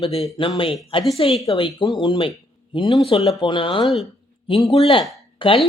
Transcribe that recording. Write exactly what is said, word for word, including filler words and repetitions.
என்பது நம்மை அதிசயிக்க வைக்கும் உண்மை. இன்னும் சொல்லப்போனால் இங்குள்ள கல்.